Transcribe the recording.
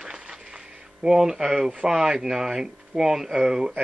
1059 10.